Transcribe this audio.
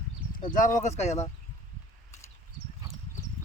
जारवा कसं काय याला?